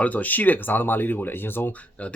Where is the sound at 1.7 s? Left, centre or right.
Left.